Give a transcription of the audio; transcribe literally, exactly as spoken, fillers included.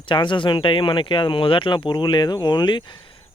Chances ఉంటాయి మనకి. అది మొదట్లో పురుగు లేదు, ఓన్లీ.